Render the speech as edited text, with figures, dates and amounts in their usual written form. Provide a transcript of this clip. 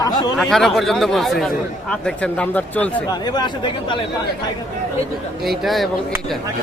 18 পর্যন্ত বলছে। এই যে দেখছেন দাম দর চলছে। এবার আসে দেখেন তাহলে। এইটা এবং এইটা।